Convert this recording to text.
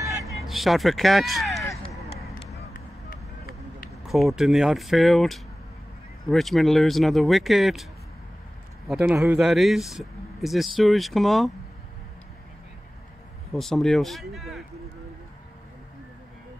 Shot for catch. Caught in the outfield. Richmond lose another wicket. I don't know who that is. Is this Suraj Kumar? Or somebody else?